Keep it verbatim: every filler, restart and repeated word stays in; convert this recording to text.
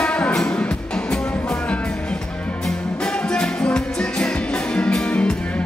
Ne tɛ politiki.